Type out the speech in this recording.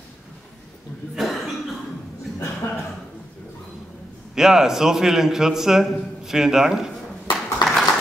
Ja, so viel in Kürze. Vielen Dank.